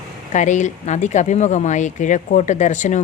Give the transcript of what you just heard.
കരയിൽ നദിക്കഭിമുഖമായി കിഴക്കോട്ട് ദർശനവും.